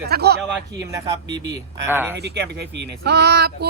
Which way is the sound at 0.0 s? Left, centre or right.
Right.